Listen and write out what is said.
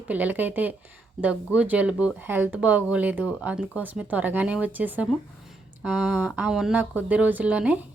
పిల్లలకైతే దగ్గు, జలుబు, హెల్త్ బాగోలేదు, అందుకోసమే త్వరగానే వచ్చేసాము. ఆ ఉన్న కొద్ది రోజుల్లోనే.